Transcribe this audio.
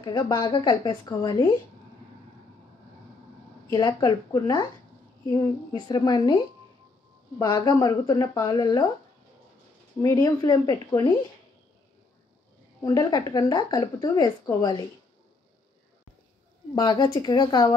చక్కగా బాగా కలిపేసుకోవాలి. ఇలా కలుపుకున్న ఈ మిశ్రమాన్ని బాగా మరుగుతున్న పాలల్లో మీడియం ఫ్లేమ్ పెట్టుకొని ఉండలు కట్టకుండా కలుపుతూ వేసుకోవాలి. బాగా చిక్కగా కావాలి.